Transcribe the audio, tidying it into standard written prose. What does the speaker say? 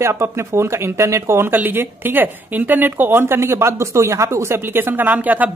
आप अपने फोन का इंटरनेट को ऑन कर लीजिए, ठीक है। इंटरनेट को ऑन करने के बाद दोस्तों यहाँ पे उस एप्लीकेशन का नाम क्या था,